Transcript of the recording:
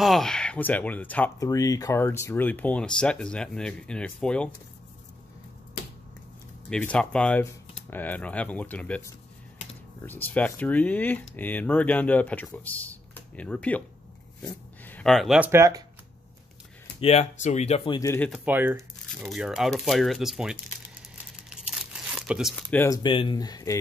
Oh, what's that? One of the top 3 cards to really pull in a set? Is that in a foil? Maybe top 5. I don't know. I haven't looked in a bit. There's this Factory and Muraganda Petroglyphs and Repeal. Okay. All right, last pack. Yeah, so we definitely did hit the fire. We are out of fire at this point. But this has been a